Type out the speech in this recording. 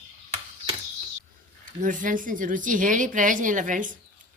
ನೋಡಿ ಫ್ರೆಂಡ್ಸ್, ರುಚಿ ಹೇಳಿ ಪ್ರಯೋಜನ ಇಲ್ಲ ಫ್ರೆಂಡ್ಸ್.